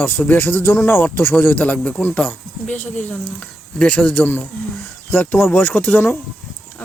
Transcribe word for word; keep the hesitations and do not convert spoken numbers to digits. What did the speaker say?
আসছো বিয়ে শাদীর জন্য না অর্থ সহযোগিতা লাগবে, কোনটা? বিয়ে শাদীর জন্য। বিয়ে শাদীর জন্য। যাক, তোমার বয়স কত জানো?